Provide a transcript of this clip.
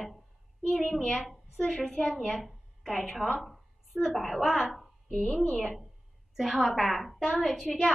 1厘米40千米改成400万厘米，最后把单位去掉。